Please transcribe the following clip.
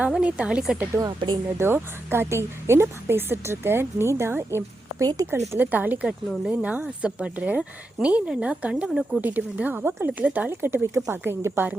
அவனே தாலி கட்டட்டும் அப்படின்னதும் கார்த்தி, என்னப்பா பேசிட்டு இருக்க, நீ தான் என் பேத்தி கழுத்தில் தாலி கட்டணும்னு நான் ஆசைப்படுறேன், நீ என்னன்னா கண்டவனை கூட்டிகிட்டு வந்து அவ கழுத்தில் தாலி கட்ட வைக்க பார்க்க, இங்கே பாருங்க.